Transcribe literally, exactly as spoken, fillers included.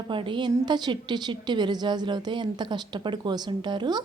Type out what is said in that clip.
పడి ఎంత చిట్టి చిట్టి విరజాజులు అవుతాయి, ఎంత కష్టపడి కోసుంటారు.